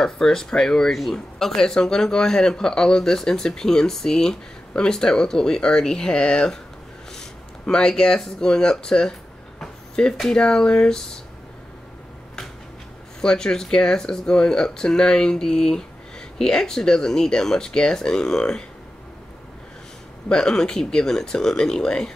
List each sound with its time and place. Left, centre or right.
0.0 s speech: centre
9.6 s a sound: centre
10.3 s speech: centre
13.2 s speech: centre
20.2 s speech: centre